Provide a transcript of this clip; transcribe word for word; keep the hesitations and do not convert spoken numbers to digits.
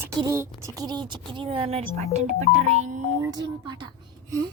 ചിക്കിരി ചിക്കിരി ചിക്കിരി എന്ന് പറഞ്ഞൊരു പാട്ടുണ്ട്. ഇപ്പൊ ട്രെൻഡിങ് പാട്ടാ.